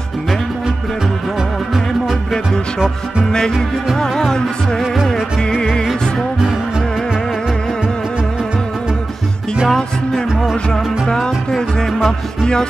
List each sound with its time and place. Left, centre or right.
3.3 s music: left
9.7 s music: centre